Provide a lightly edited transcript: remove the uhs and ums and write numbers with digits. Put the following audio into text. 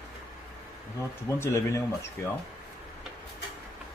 그래서 두 번째 leveling 한번 맞출게요.